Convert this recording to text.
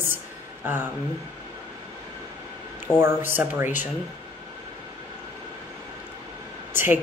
Or separation. Take